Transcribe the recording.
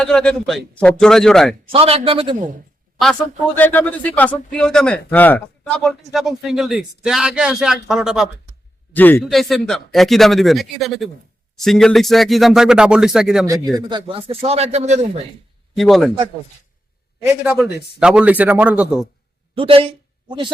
জোড়া দিয়ে দেবো ভাই। সব জোড়ায় জোড়ায়? সব এক দামে দেবো। ভার্সন 2 যে দামে দিছি, ভার্সন 3 ওই দামে। ডাবল ডিস্ক এবং সিঙ্গেল ডিস্ক, যে আগে আসে আগে ভালোটা পাবে। দুটাই সেম দাম। একই দামে দিবেন? একই দামে দেবো। সিঙ্গেল ডিস্ক একই দাম থাকবে, ডাবল ডিস্ক একই দাম থাকবে। একই দামে থাকবো। আজকে সব এক দামে দিয়ে দেবো ভাই। কি বলেন? থাকবো। এই যে double disc. Double disc, এটা মডেল কত? দুটাই 19।